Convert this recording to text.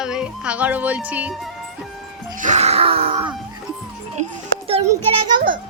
হবে, আবারও বলছি। তোর মুখে লাগাবো।